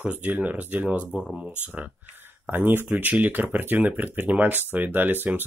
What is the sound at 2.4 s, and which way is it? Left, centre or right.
Speech, right.